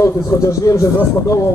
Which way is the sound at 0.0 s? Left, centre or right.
Left.